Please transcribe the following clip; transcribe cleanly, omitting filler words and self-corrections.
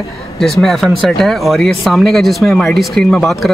जिसमें FM set है, और ये सामने का जिसमें MID screen में बात कर।